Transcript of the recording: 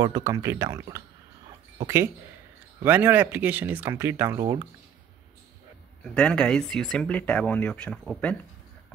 To complete download. Okay, when your application is complete download, then guys you simply tap on the option of open.